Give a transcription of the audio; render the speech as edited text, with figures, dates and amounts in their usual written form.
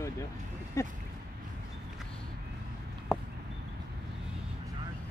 Do it.